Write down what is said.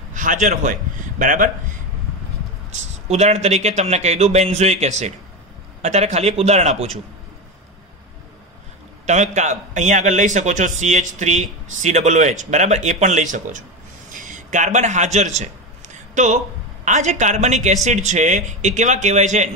હાજર હોય, બરાબર? ઉદાહરણ તરીકે તમને કહી દઉં બેન્ઝોઇક એસિડ. અત્યારે ખાલી એક ઉદાહરણ આપું છું. તમે અહીંયા આગળ લઈ શકો છો CH3COOH, બરાબર? એ પણ લઈ શકો છો. કાર્બન હાજર છે તો આ જે કાર્બનિક એસિડ છે એ કેવા કહેવાય છે?